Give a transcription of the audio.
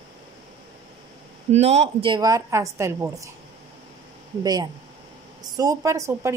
No llevar hasta el borde. Vean, súper, súper.